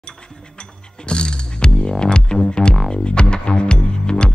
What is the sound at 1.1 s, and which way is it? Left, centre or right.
Music, left.